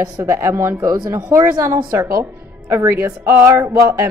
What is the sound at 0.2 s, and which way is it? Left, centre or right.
A woman's voice, right.